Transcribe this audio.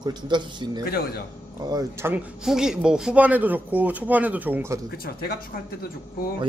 그걸 둘 다 쓸 수 있네요. 그죠, 그죠. 아, 후기 뭐 후반에도 좋고 초반에도 좋은 카드. 그쵸. 대갑축할 때도 좋고.